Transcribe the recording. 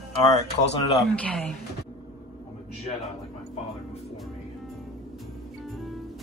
All right, closing it up. Okay. I'm a Jedi like my father before me.